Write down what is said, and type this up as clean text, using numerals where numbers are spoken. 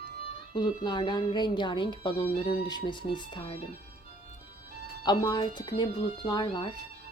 Bulutlardan rengarenk balonların düşmesini isterdim. Ama artık ne bulutlar var,